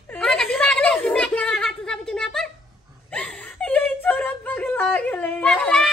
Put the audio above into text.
अहाँ के दिमाग नहीं कि मैं के अहाँ हाथ उठाबै के मैं पर? यही छोरा पगला गेलै। पगला।